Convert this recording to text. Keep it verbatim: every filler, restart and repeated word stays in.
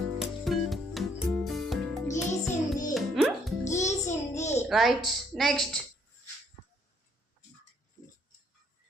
గీసింది. గీసింది. Right, next.